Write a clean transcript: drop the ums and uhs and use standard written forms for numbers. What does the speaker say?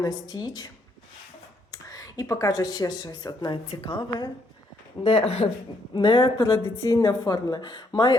Стіч. І покажу ще щось одне цікаве, не традиційне оформлення. Маю.